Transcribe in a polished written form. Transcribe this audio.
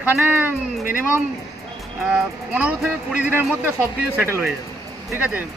এখানে মিনিমাম 15 থেকে 20 দিনের মধ্যে সব কিছু সেটেল হয়ে যাবে, ঠিক আছে।